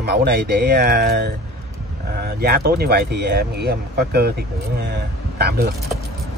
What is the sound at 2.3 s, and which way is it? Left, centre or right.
Speech, right.